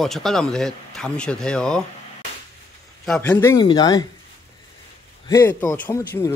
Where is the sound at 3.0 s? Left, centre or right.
Centre.